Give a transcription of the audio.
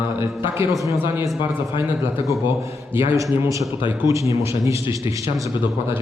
Takie rozwiązanie jest bardzo fajne, dlatego, bo ja już nie muszę tutaj kuć, nie muszę niszczyć tych ścian, żeby dokładać.